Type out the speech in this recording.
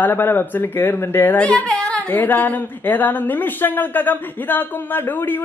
പല പല വെബ്സൈറ്റിൽ കയറുന്നുണ്ട്. ഏതാനും നിമിഷങ്ങൾക്കകം ഇതാക്കുന്ന ഡൂഡി.